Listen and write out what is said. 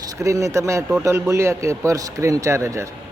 સ્ક્રીનની તમે ટોટલ બોલ્યા કે પર સ્ક્રીન 4000?